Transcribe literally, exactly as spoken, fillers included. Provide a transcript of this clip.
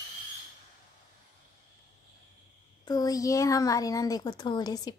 तो ये हमारे ना देखो थोड़े से।